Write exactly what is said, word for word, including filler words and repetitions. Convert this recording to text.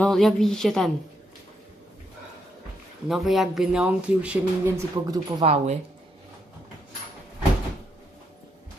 No, jak widzicie, ten nowe jakby neonki już się mniej więcej pogrupowały.